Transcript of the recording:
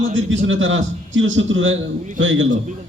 আমাদের পিছনে তারা চিরশত্রু হয়ে গেল।